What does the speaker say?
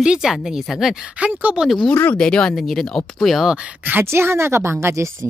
걸리지 않는 이상은 한꺼번에 우르륵 내려앉는 일은 없고요. 가지 하나가 망가질 수